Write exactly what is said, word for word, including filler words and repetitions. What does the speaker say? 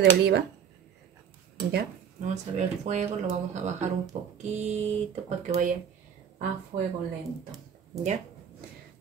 De oliva, ¿ya? Vamos a ver el fuego, lo vamos a bajar un poquito para que vaya a fuego lento, ¿ya?